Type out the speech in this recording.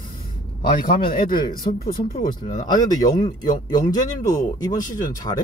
아니 가면 애들 손 풀고 있으려나? 아니 근데 영재님도 이번 시즌 잘해?